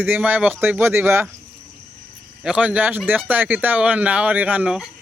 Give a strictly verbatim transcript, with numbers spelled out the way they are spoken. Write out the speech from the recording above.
দিদিমাই বক্তব্য দিবা। এখন জাস্ট দেখতা কিতা ওর না ওর এখানো।